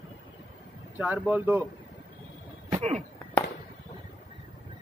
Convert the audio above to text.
4 ball 2.